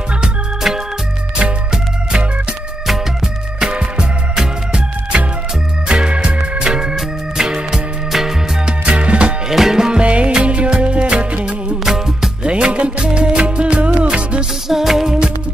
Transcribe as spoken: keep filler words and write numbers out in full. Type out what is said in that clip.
In the mail your letter came, the ink and paper looks the same.